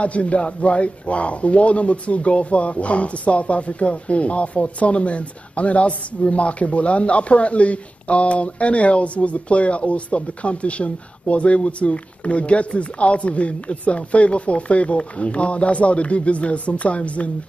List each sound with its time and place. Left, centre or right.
0.0 s a man's voice: left